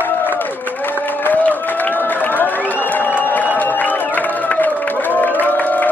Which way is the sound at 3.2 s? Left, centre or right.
Left.